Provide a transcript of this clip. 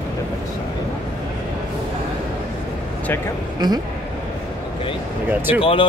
The back side. Check it. Okay. You got two. The color.